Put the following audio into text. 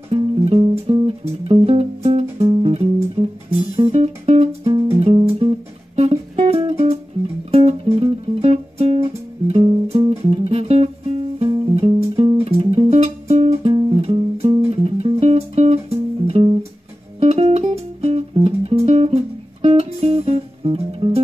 (no speech)